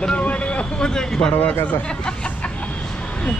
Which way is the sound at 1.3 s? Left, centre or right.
Left.